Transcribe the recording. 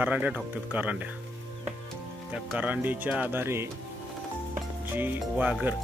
करांड्या ठोकतात, करांड्या. त्या करांडीच्या आधारे जी वाघर.